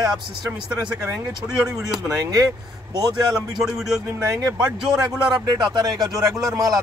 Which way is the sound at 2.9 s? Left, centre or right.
Right.